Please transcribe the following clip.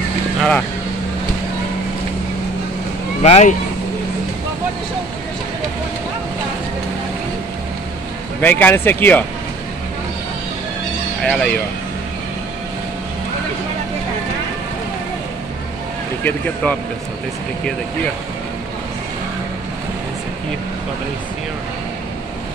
Olha lá. Vai. Vem cá nesse aqui, ó. Olha ela aí, ó. Brinquedo que é top, pessoal. Tem esse brinquedo aqui, ó. Esse aqui, sobe lá em cima.